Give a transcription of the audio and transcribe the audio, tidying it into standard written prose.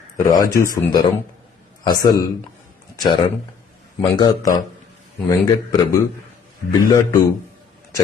Raju Sundaram, Asal Charan, Mankatha Venkat Prabhu, Billa 2.